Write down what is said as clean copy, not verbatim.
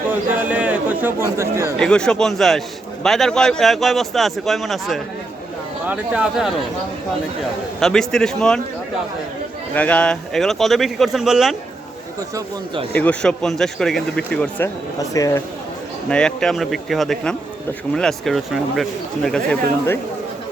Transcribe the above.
বলতে হলে 2150 টাকা। 2150। বাইদার কয় কয় বস্তা আছে, কয় মন আছে? বাড়িতে আছে আরো অনেকে আছে। তা 20-30 মন। কাকা, এগুলো কত বিক্রি করছেন বললেন? 2150। 2150 করে কিন্তু বিক্রি করছে আজকে। না, একটা আমরা বিক্রি হওয়া দেখলাম। দর্শক মূল্য, আজকে রসুনের আপডেট আপনাদের কাছে এ পর্যন্তই।